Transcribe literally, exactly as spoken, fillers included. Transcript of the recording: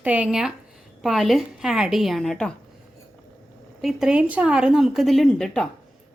തേങ്ങ പാല് ആഡ് ചെയ്യാണ് കേട്ടോ. അപ്പോൾ ഇത്രയും ചാറ് നമുക്കിതിലുണ്ട് കേട്ടോ.